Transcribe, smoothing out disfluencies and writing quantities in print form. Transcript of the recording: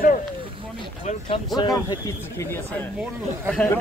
Good morning. Welcome, sir. Happy Tsükhenia, sir.